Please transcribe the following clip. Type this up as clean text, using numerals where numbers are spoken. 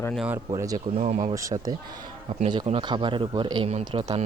নেওয়ার পরে যে কোনো অমাবস্যাতে আপনি যে কোনো খাবারের উপর এই মন্ত্র তার।